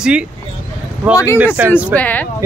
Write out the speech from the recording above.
इसी walking distance पे है।